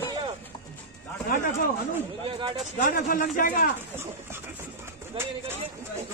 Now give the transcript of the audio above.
Guard रखो अनुज, guard रखो, लग जाएगा।